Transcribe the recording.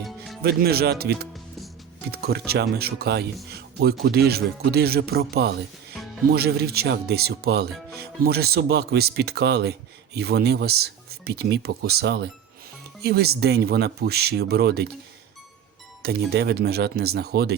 Ведмежат під корчами шукає. Ой, куди ж ви, куди ж ви пропали? Може, в рівчак десь упали, може, собак ви спіткали, і вони вас в пітьмі покусали. І весь день вона пущею бродить, та ніде ведмежат не знаходить.